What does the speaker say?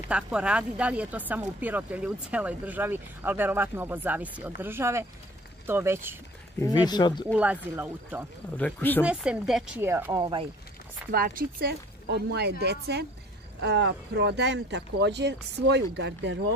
Tako radi, da li je to samo u Pirotu ili u celoj državi, ali verovatno ovo zavisi od države, to već ne bih ulazila u to. Iznesem dečije stvarčice od moje dece, prodajem takođe svoju garderobu.